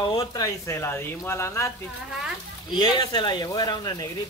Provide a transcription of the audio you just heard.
Otra y se la dimos a la Nati. Ajá. Y ella se la llevó, era una negrita.